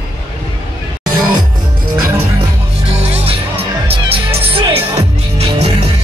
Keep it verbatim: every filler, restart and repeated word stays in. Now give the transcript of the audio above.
Sing.